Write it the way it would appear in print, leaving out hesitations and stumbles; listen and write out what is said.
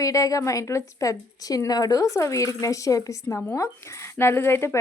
వీడేగా మా ఇంట్లో పెద్ద చిన్నోడు, సో వీడికి నెక్స్ట్ చేపిస్తున్నాము. నలుగైతే.